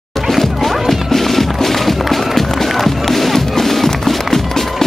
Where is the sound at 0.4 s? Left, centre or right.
Centre.